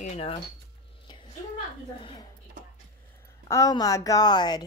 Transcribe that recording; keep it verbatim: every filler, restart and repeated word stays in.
You know. Do not do that again, Kit Kat. Oh my God.